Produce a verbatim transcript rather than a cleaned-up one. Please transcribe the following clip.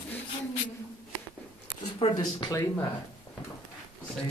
Just put a disclaimer. Say.